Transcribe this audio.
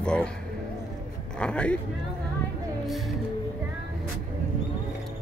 All right.